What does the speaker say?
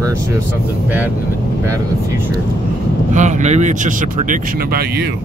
Anniversary of something bad in the future. Oh, maybe it's just a prediction about you.